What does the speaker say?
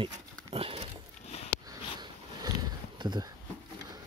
To the.